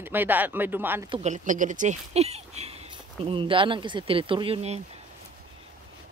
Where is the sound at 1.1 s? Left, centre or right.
Right.